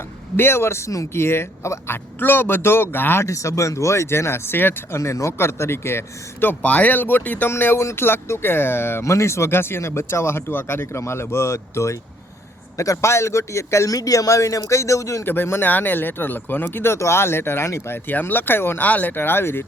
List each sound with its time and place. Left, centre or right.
0.3 s speech: left
3.2 s a man's voice: left
4.9 s speech: left
7.5 s a man's voice: left
15.2 s speech: left